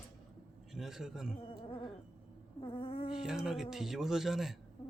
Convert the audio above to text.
이 녀석은 희한하게 뒤집어서 자네.